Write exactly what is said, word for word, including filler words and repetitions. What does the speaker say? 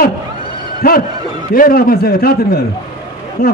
Тарт. Ey, rahmat sizlarga, tortinglar.